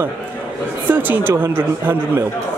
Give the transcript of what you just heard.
13 to 100 mil.